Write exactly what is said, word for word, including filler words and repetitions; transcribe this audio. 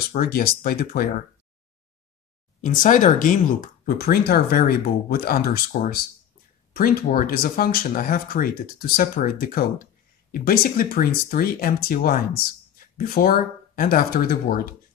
Were guessed by the player. Inside our game loop, we print our variable with underscores. PrintWord is a function I have created to separate the code. It basically prints three empty lines, before and after the word.